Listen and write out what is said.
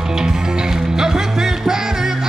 A pretty penny.